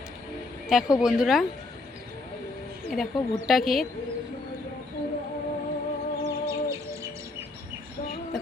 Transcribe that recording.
দেখো বন্ধুরা, দেখো ভুট্টা ক্ষেত।